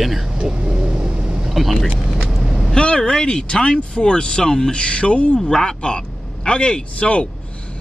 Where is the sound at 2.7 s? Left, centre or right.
Left.